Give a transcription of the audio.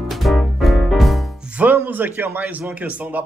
Vamos aqui a mais uma questão da